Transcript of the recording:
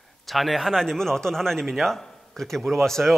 자네 하나님은 어떤 하나님이냐? 그렇게 물어봤어요.